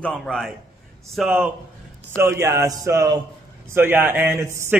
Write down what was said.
Done right. So yeah, and it's